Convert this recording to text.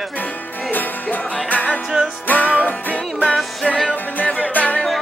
I just wanna be myself and everybody.